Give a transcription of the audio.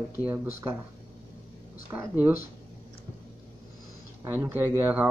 Aqui, ó, buscar Deus. Aí não quero gravar.